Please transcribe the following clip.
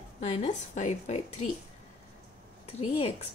minus 5 by 3. 3x.